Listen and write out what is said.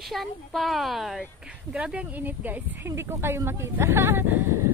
Ocean Park. Grabe ang init, guys. Hindi ko kayo makita.